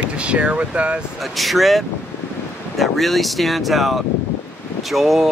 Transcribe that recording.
To share with us a trip that really stands out. Joel.